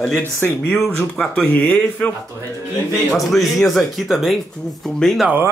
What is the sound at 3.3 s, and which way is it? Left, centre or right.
Speech, centre.